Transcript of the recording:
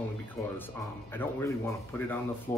Only because I don't really want to put it on the floor.